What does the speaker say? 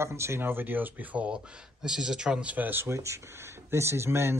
Haven't seen our videos before, this is a transfer switch. This is main